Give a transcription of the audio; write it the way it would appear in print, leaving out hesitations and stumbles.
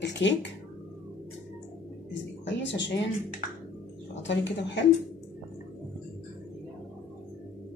الكيك. كويس عشان يبقى طري كده وحلو.